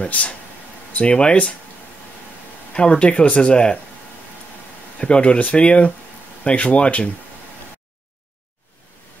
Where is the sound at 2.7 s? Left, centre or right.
Centre.